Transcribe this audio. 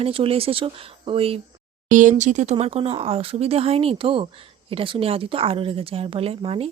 চলে এসেছো, ওই পিএনজিতে তোমার কোনো অসুবিধে হয়নি তো? এটা শুনে আদিত্য আরও রেগে যায় আর বলে, মানে?